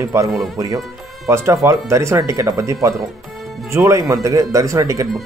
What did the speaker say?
பாருங்கள், உங்களுக்கு புரியும். First of all தரிசன டிக்கெட்டை பற்றி பார்த்துருவோம். ஜூலை மந்த்துக்கு தரிசன டிக்கெட்.